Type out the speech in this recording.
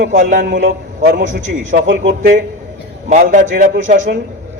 কল্যাণমূলক কর্মসূচি সফল করতে মালদা জেলা প্রশাসন।